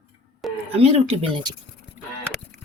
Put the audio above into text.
আমি রুটি বেলেছি।